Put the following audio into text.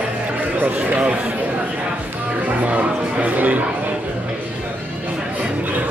Brussels sprouts, broccoli.